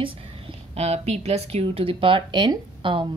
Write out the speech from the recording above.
P plus Q to the power n.